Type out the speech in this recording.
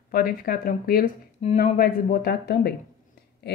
Podem ficar tranquilos, não vai desbotar também.